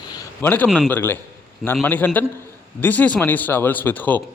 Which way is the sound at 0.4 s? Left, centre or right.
Left.